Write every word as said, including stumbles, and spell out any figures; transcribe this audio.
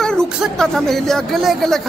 रुक सकता था मेरे लिए, अकेले अकेले।